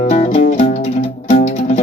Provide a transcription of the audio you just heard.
(no speech)